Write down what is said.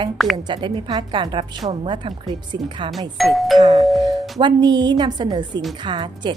งเตือนจะได้ไม่พลาดการรับชมเมื่อทำคลิปสินค้าใหม่เสร็จค่ะ วันนี้นำเสนอสินค้า